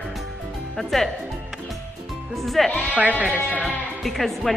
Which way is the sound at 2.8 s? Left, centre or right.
Right.